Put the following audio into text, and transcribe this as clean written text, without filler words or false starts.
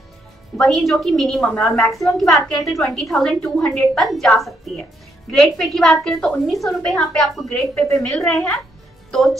वही जो कि मिनिमम है। और मैक्सिमम की बात करें तो 20,200 तक जा सकती है। ग्रेड पे की बात करें तो 1900 रुपए यहाँ पे आपको ग्रेड पे पे मिल रहे हैं। तो।